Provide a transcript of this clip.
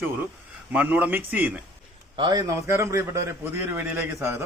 ചോറ് മണ്ണൂടെ മിക്സ് ചെയ്യുന്നത്. ഹായ്, നമസ്കാരം പ്രിയപ്പെട്ടവരെ, പുതിയൊരു വീഡിയോയിലേക്ക് സ്വാഗതം.